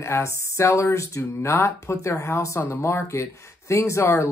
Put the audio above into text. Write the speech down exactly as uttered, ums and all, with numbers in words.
As sellers do not put their house on the market, things are